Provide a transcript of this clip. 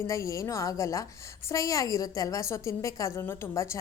ಏನೂ ಆಗಲ್ಲ, ಫ್ರೈ ಆಗಿರುತ್ತೆ ಅಲ್ವಾ, ಸೊ ತಿನ್ನಬೇಕಾದ್ರೂ ತುಂಬ.